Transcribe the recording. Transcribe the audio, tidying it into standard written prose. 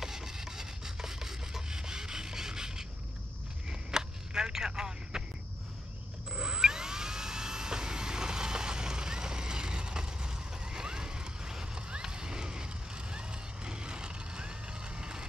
Motor on.